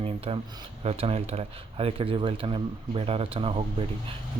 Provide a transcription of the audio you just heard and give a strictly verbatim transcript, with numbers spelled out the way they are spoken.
ಅಂತ ರಚನಾ ಹೇಳ್ತಾಳೆ. ಅದಕ್ಕೆ ಜೀವ ಹೇಳ್ತಾನೆ, ಬೇಡ ರಚನಾ, ಹೋಗಬೇಡಿ.